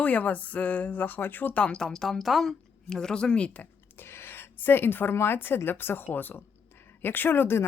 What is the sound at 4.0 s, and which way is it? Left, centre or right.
A woman's voice, left.